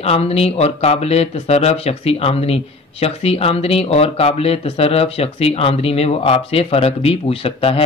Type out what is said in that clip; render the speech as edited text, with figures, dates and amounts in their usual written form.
आमदनी और काबिल तसर्रुफ़ शख्सी आमदनी, शख्सी आमदनी और काबिल तसर्रुफ़ शख्सी आमदनी में वो आपसे फ़र्क भी पूछ सकता है।